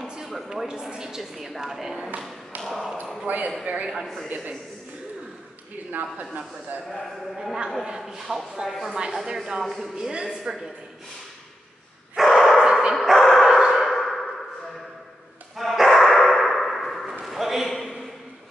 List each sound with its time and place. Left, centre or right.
0.0 s a sound: centre
0.5 s speech: centre
3.3 s a man's voice: right
4.0 s a woman's voice: centre
5.9 s a man's voice: right
6.9 s speech: centre
7.3 s speech: centre
9.6 s speech: centre
9.9 s speech: centre
12.2 s bow-wow: centre
13.5 s a sound: centre
13.9 s ping: centre
15.5 s bow-wow: centre
17.2 s a sound: centre